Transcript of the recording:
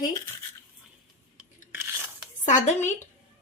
साधं मीठ.